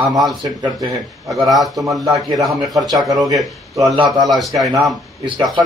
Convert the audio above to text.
अमाल से करते हैं। अगर आज तुम अल्लाह की राह में खर्चा करोगे तो अल्लाह ताला इसका इनाम, इसका खर्च।